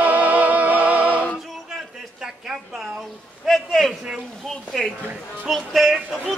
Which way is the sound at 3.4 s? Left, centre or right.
Centre.